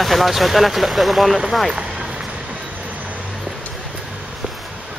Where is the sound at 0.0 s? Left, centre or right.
Centre.